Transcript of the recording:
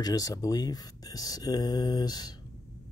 I believe this is.